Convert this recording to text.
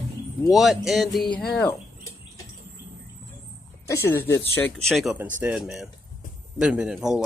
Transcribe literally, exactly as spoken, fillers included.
What in the hell? They should have did shake, shake up instead, man. Been been a whole lot.